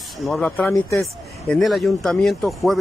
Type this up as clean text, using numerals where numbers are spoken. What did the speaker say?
No habrá trámites en el ayuntamiento jueves.